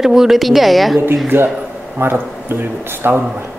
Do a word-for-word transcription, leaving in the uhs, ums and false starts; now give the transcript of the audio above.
dua ribu dua puluh tiga ya? dua ribu dua puluh tiga Maret dua ribu, setahun lah.